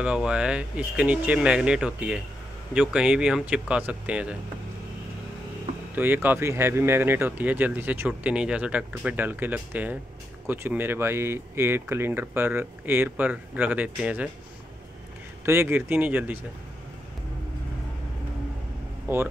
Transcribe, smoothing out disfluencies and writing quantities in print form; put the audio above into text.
लगा हुआ है, इसके नीचे मैग्नेट होती है जो कहीं भी हम चिपका सकते हैं इसे। तो ये काफ़ी हैवी मैग्नेट होती है, जल्दी से छूटती नहीं, जैसे ट्रैक्टर पे डल के लगते हैं। कुछ मेरे भाई एयर कैलेंडर पर एयर पर रख देते हैं इसे, तो ये गिरती नहीं जल्दी से। और